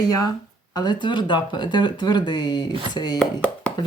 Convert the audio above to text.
Я, але твердий цей.